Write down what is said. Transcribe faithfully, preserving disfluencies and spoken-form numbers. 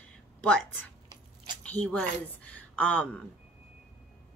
But he was, um,